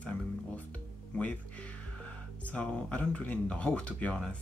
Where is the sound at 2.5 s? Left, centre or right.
Left.